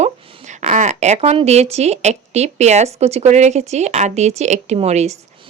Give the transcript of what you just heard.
এখন দিয়েছি একটি পেঁয়াজ কুচি করে রেখেছি আর দিয়েছি একটি মরিচ।